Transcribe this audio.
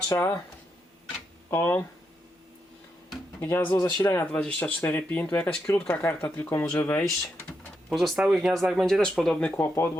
O gniazdo zasilania 24 pin. Tu jakaś krótka karta tylko może wejść. W pozostałych gniazdach będzie też podobny kłopot, bo